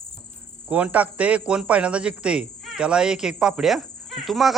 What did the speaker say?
कोण टाकते, कोण पहिल्यांदा जिंकते त्याला एक एक पापड्या. तू मागा.